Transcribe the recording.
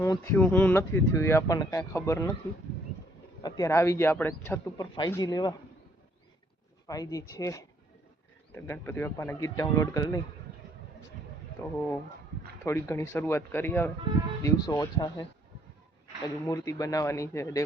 હું થયું, હું નથી થયું એ આપણને કાંઈ ખબર નથી. અત્યારે આવી ગયા આપણે છત ઉપર 5G લેવા. 5G છે તો ગણપતિ બાપાના ગીત ડાઉનલોડ કરી લઈ, તો થોડી ઘણી શરૂઆત કરી. હવે દિવસો ઓછા છે, હજુ મૂર્તિ બનાવવાની છે.